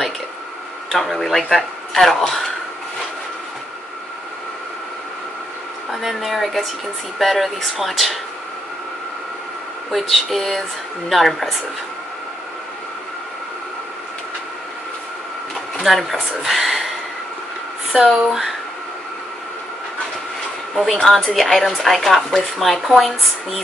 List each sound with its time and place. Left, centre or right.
0.8 s speech: centre
5.9 s a woman's voice: centre
9.8 s a woman's voice: centre
15.8 s speech: centre
18.1 s a woman's voice: centre
20.7 s a woman's voice: centre